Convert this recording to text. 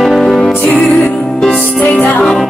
To stay down.